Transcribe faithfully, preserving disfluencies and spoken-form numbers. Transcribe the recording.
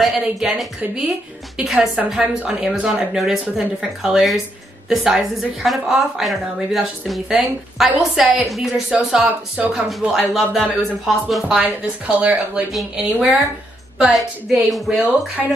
And again, it could be because sometimes on Amazon I've noticed within different colors, the sizes are kind of off. I don't know, maybe that's just a me thing. I will say these are so soft, so comfortable. I love them. It was impossible to find this color of legging anywhere, but they will kind of